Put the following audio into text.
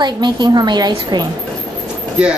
Like making homemade ice cream. Yeah.